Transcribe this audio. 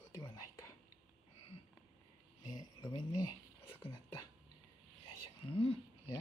ではないか。うん、ね、ごめんね。遅くなった。よいしょ。うん。いや。